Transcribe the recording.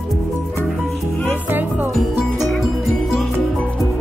Your cellphone.